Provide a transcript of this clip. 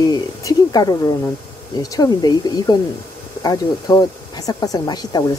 튀김가루로는 처음인데 이건 아주 더 바삭바삭 맛있다고 그래서.